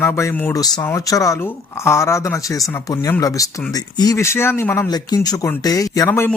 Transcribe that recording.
83 సంవత్సరాలు ఆరాధన చేసిన పుణ్యం లభిస్తుంది. ఈ విషయాన్ని మనం లెక్కించుకుంటే 83